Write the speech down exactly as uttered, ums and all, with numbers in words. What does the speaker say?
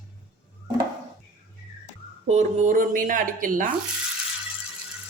ஒரு ஒரு ஒரு மீனாக அடிக்கலாம்.